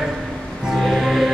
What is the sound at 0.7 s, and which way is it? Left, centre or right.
Music, centre.